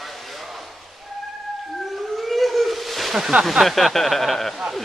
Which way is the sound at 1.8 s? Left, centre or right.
Centre.